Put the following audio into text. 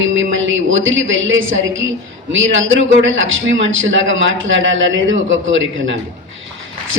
మిమ్మల్ని వదిలి వెళ్ళేసరికి మీరందరూ కూడా లక్ష్మీ మనుషులాగా మాట్లాడాలనేది ఒక కోరిక నాది.